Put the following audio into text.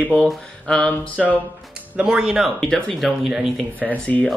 So the more you know. You definitely don't need anything fancy.